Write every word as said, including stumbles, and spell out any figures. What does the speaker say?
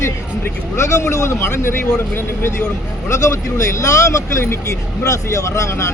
இன்றைக்கு உலகம் முழுவதும் மன நிறைவோடும் மன நிம்மதியோடும் உலகத்தில் உள்ள எல்லா மக்களும் இன்னைக்கு உம்ரா செய்ய வர்றாங்கன்னா.